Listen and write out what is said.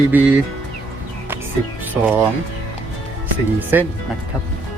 12 4 เส้นนะครับ